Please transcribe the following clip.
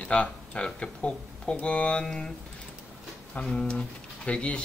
자, 이렇게 폭은 한 120.